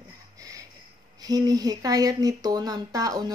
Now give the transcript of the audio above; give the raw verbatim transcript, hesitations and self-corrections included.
Hinihikayat nito ng tao na.